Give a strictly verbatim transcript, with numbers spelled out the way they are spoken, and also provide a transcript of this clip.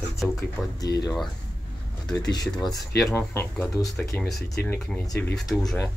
Отделкой под дерево. В две тысячи двадцать первом году с такими светильниками эти лифты уже.